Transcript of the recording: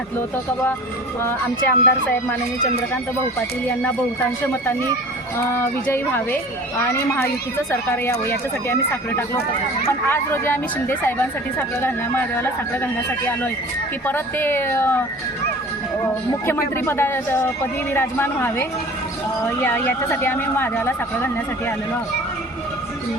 घातलं होतं का बा आमचे आमदार साहेब माननीय चंद्रकांत भाऊ पाटील यांना बहुतांश मतांनी विजयी व्हावे आणि महायुतीचं सरकार यावं याच्यासाठी आम्ही साकडं टाकलं होतं. पण आज रोजी आम्ही शिंदे साहेबांसाठी साकडं घालण्या, महादेवाला साकडं घालण्यासाठी आलो आहे की परत ते मुख्यमंत्री पदी विराजमान व्हावे, याच्यासाठी आम्ही महादेवाला साकडं घालण्यासाठी आलेलो आहोत.